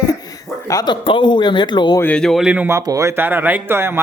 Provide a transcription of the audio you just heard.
આ તો કહું એમ એટલો હોવો જોઈએ. જો ઓલીનું માપો હોય તારા રાખ તો એમ.